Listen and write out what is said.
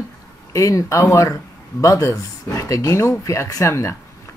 in our bodies، محتاجينه في أجسامنا.